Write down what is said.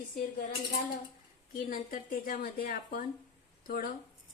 शिशिर गरम झालं की नंतर त्याच्यामध्ये आपण थोडं.